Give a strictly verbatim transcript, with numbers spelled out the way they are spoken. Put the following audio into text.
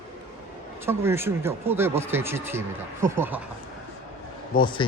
천구백육십육 년 포드의 머스탱 지티입니다. 머스탱.